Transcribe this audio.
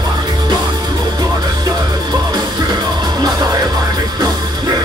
Varmistan, lupaan, että en haluksia. Lata ja varmista.